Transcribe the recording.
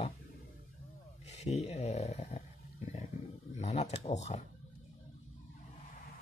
في مناطق أخرى.